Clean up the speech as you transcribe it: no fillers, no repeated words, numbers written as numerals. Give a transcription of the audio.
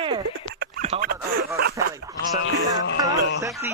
Hold on, Kelly. So we have sexy.